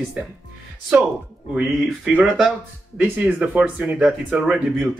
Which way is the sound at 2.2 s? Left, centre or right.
Centre.